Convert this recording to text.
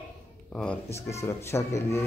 और इसकी सुरक्षा के लिए।